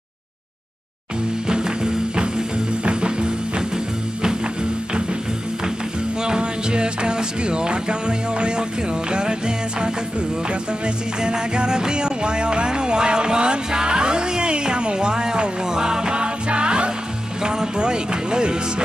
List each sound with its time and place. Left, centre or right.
1.5 s music: right
6.2 s music: right
11.1 s music: right
17.4 s speech: right